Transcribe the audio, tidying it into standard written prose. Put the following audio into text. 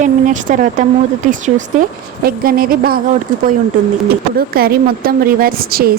10 minutes తర్వాత మూత తీసి చూస్తే ఎగ్ అనేది బాగా ఉడికిపోయి ఉంటుంది. ఇప్పుడు కర్రీ మొత్తం రివర్స్ చేసి.